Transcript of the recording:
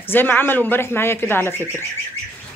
زي ما عملوا امبارح معايا كده على فكرة.